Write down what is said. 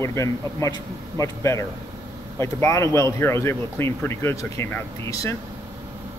Would have been much, much better. Like the bottom weld here, I was able to clean pretty good, so it came out decent.